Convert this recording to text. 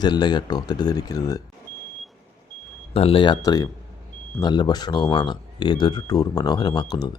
അല്ല കേട്ടോ, തെറ്റിദ്ധരിക്കരുത്. നല്ല യാത്രയും നല്ല ഭക്ഷണവുമാണ് ഏതൊരു ടൂർ മനോഹരമാക്കുന്നത്.